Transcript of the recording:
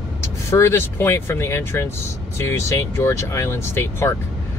Furthest point from the entrance to St. George Island State Park.